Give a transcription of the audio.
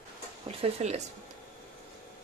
والفلفل الأسود.